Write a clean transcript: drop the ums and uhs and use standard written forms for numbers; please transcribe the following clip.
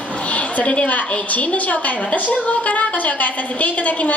それでは、チーム紹介、私の方からご紹介させていただきます。